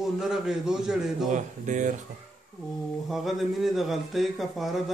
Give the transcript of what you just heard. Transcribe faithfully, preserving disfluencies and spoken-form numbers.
نه رغېدو جړېدو. واه، ډېر ښه. او هغه د مینې د غلطۍ کفاره.